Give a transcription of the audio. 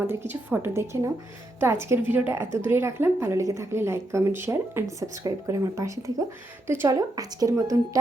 আমাদের কিছু ফটো দেখে নাও। তো আজকের ভিডিওটা এত দূরে রাখলাম। ভালো লেগে থাকলে like, comment, share and subscribe করে আমার পাশে থেকো। তো চলো আজকের মতন।